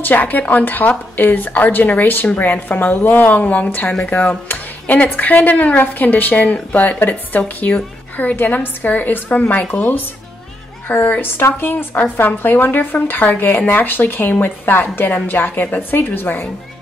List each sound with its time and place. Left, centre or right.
0.0 s speech: left